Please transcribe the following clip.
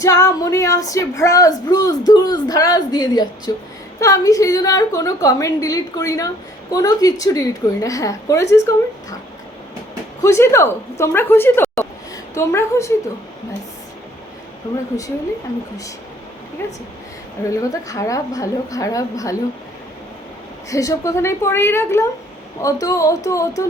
যা মনে আসছে ভ্রাস ভ্রুস ধুস ধারাস দিয়ে যাচ্ছ। তা আমি সেই জন্য আর কোনো কমেন্ট ডিলিট করি না, কোনো কিচ্ছু ডিলিট করি না। হ্যাঁ, করেছিস কমেন্ট, থাক। খুশি তো তোমরা? খুশি তো তোমরা? খুশি তো? ব্যাস, তোমরা খুশি হলে আমি খুশি, ঠিক আছে? আর হলো কথা, খারাপ ভালো খারাপ ভালো সেসব কথা নেই, পরেই রাখলাম। অত অত অত।